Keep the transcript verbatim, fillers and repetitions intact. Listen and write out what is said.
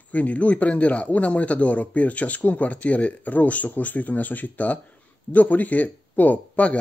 Quindi lui prenderà una moneta d'oro per ciascun quartiere rosso costruito nella sua città, dopodiché può pagare.